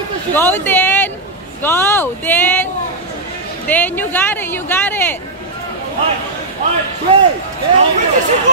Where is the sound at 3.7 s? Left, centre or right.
Centre.